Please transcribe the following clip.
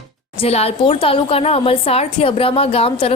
જલાલપોર તાલુકાના અમલસાડથી અબ્રામા ગામ તરફ.